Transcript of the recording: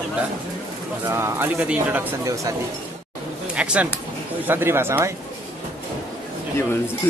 र अलिकति इन्ट्रोडक्सन देऊ साथी। एक्सन सद्री भाषामा है। के भन्छ?